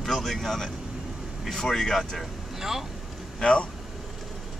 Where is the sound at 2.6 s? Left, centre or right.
Centre.